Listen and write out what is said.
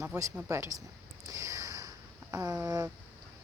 На 8 березня.